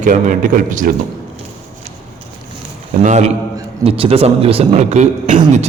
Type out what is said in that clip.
വേണ്ടി കൽപ്പിച്ചിരുന്നു. എന്നാൽ നിശ്ചിത ദിവസങ്ങൾക്ക് നിശ്ചിത